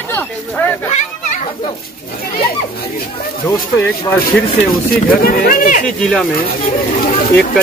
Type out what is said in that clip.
दोस्तों एक बार फिर से उसी घर में, उसी जिला में एक।